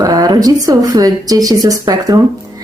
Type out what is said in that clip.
rodziców dzieci ze spektrum.